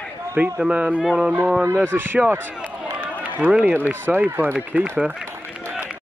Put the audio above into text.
Beat the man one-on-one. There's a shot. Brilliantly saved by the keeper.